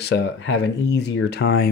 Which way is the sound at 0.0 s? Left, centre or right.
Left.